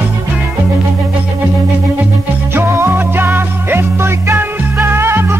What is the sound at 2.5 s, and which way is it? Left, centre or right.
Music, right.